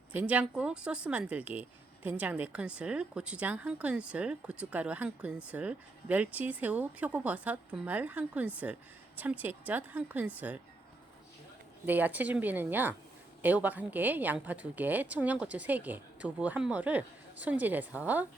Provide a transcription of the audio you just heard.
된장국 소스 만들기. 된장 4큰술, 고추장 1큰술, 고춧가루 1큰술, 멸치, 새우, 표고버섯 분말 1큰술, 참치액젓 1큰술. 네, 야채 준비는요. 애호박 1개, 양파 2개, 청양고추 3개, 두부 1모를 손질해서.